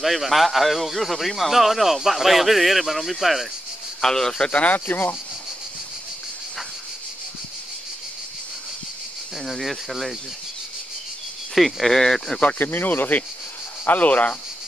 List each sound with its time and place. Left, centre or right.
0.0 s a man's voice: centre
4.0 s speech: centre
4.5 s speech: left
4.7 s speech: left
9.5 s a man's voice: centre
11.5 s a man's voice: centre
11.9 s speech: centre
12.5 s speech: left
13.8 s speech: left